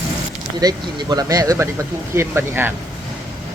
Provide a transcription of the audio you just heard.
สิได้กินอยู่บ่ละแม่เอ้ย บัดนี้ปลาทูเค็มบัดนี้ห่าน